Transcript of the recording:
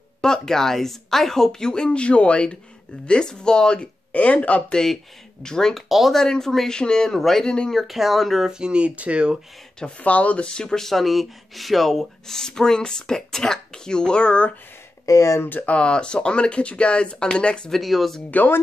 But guys, I hope you enjoyed this vlog and update. Drink all that information in, write it in your calendar if you need to, to follow the Super Sunny Show Spring Spectacular. And so I'm going to catch you guys on the next videos going.